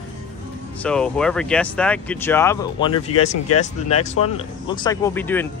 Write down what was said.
So whoever guessed that, good job. Wonder if you guys can guess the next one. Looks like we'll be doing